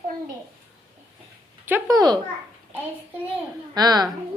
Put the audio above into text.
చెప్పు.